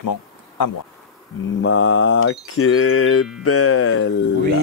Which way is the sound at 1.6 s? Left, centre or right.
Left.